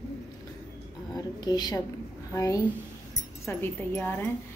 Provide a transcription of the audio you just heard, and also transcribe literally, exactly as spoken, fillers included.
और केशव हैं, सभी तैयार हैं।